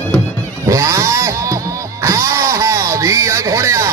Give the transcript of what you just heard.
واہ آہا جی آ گھوڑیا۔